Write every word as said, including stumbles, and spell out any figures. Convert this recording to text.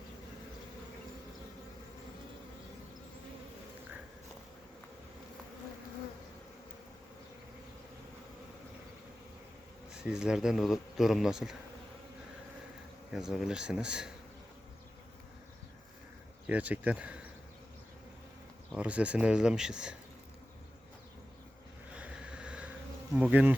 Sizlerden durum nasıl? Yazabilirsiniz. Gerçekten arı sesini özlemişiz. Bugün